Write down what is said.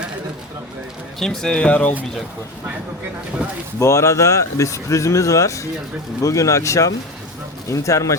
Kimseye yar olmayacak bu. Bu arada bir sürprizimiz var. Bugün akşam Inter maçı.